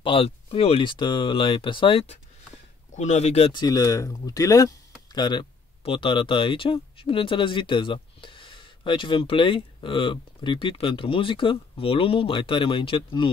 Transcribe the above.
E o listă la ei pe site cu navigațiile utile care pot arăta aici și, bineînțeles, viteza. Aici avem play, repeat pentru muzică, volumul, mai tare, mai încet, nu.